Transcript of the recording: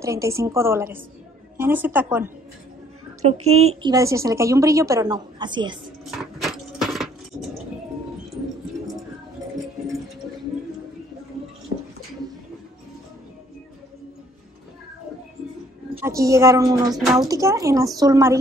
35 dólares. En ese tacón. Creo que iba a decir, se le cayó un brillo, pero no, así es. Aquí llegaron unos Náutica en azul marino.